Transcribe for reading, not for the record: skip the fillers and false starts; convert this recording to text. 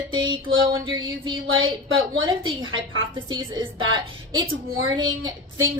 They glow under UV light, but one of the hypotheses is that it's warning things.